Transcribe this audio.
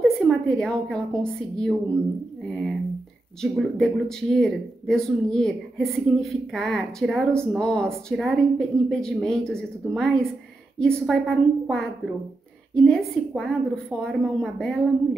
Esse material que ela conseguiu deglutir, desunir, ressignificar, tirar os nós, tirar impedimentos e tudo mais, isso vai para um quadro. E nesse quadro forma uma bela mulher.